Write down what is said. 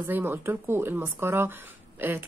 زي ما قلت لكم المسكره.